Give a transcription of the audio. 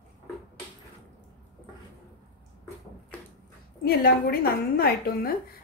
ഇനി എല്ലാം കൂടി നന്നായിട്ടൊന്ന്